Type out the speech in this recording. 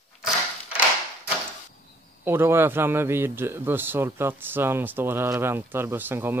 Och då var jag framme vid busshållplatsen, står här och väntar, bussen kommer.